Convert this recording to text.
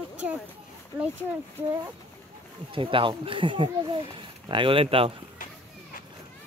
Mày chưa. Chơi tàu. Lại có lên tàu.